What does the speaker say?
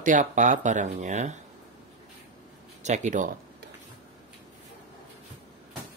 Seperti apa barangnya? Check it out.